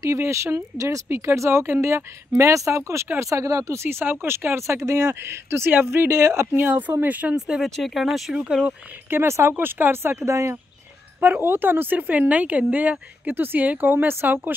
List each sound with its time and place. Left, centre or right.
0.0 s speech: right
3.8 s speech: right
4.6 s speech: right
6.0 s speech: right
6.5 s speech: right
7.3 s speech: centre
9.1 s speech: right
10.2 s speech: right
11.1 s speech: right